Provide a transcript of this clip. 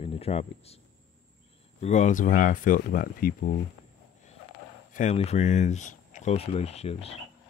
In the tropics. Regardless of how I felt about the people, family, friends, close relationships.